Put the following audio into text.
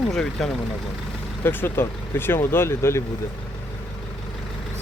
Вже відтягнемо назад. Так що так, печемо далі, далі буде.